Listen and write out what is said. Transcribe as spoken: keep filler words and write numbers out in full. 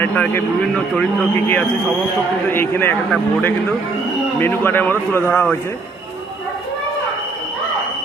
ক্যারেক্টারকে বিভিন্ন চরিত্র কী কী আছে সমস্ত কিন্তু এইখানে এক একটা বোর্ডে কিন্তু মেনু কার্ডের মতো তুলে ধরা হয়েছে।